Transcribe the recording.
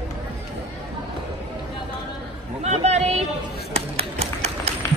Come on, buddy.